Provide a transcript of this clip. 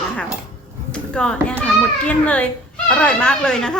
นะคะ ก็เนี่ยค่ะหมดเกลี้ยงเลย อร่อยมากเลยนะคะ